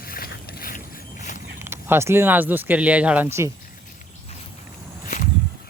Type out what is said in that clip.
असली नासधूस केलेली आहे झाडांची.